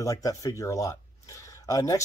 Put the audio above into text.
Like that figure a lot. Next